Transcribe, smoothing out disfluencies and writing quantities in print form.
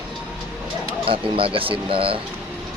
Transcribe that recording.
Ating magazine na.